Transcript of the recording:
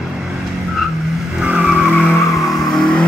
(no speech)